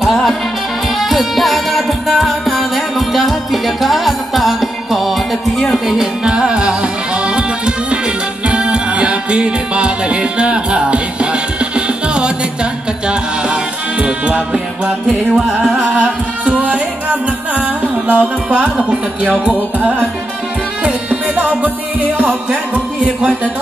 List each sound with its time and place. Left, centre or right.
0.0 s music: centre
15.9 s music: right
23.0 s music: right